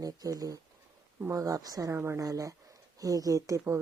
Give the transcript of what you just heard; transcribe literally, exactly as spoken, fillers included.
केली. मग अप्सरा म्हणाल्या, हे घे ते.